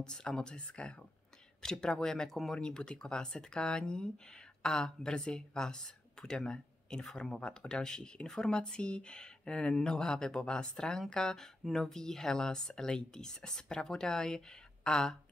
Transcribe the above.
A moc hezkého. Připravujeme komorní butiková setkání a brzy vás budeme informovat o dalších informací. Nová webová stránka, nový Hellas Ladies zpravodaj a